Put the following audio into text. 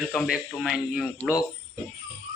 Welcome back to my new vlog.